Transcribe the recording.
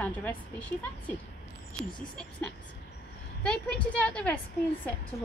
Found a recipe she fancied. Cheesy Snipsnaps. They printed out the recipe and set to